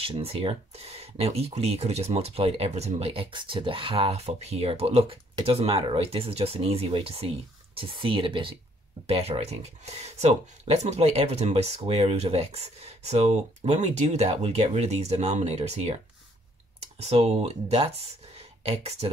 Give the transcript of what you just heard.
Here. Now equally you could have just multiplied everything by x to the half up here, but look, it doesn't matter, right? This is just an easy way to see it a bit better, I think. So let's multiply everything by square root of x. So when we do that, we'll get rid of these denominators here. So that's x to